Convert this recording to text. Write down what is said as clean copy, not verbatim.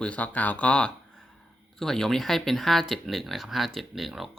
ปุ๋ยซอกาวก็ ซึ่งฝ่ายยมนี่ให้เป็น 571 นะครับ 571 แล้ว